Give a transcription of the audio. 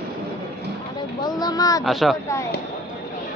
আরে বললাম। আসো।